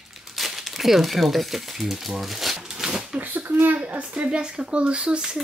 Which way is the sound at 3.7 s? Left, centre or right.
Right.